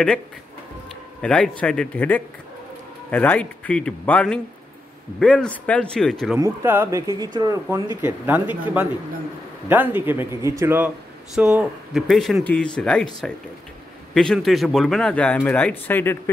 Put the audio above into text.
Headache, right sided headache, right feet burning, Bell's palsy হয়েছিল, মুখটা বেঁকে গিয়েছিল কোন দিকে, ডান দিকে বাঁ দিকে? ডান দিকে বেঁকে গিয়েছিল। So the patient is right sided. Patient তো এসে বলবে না যে I am a right sided.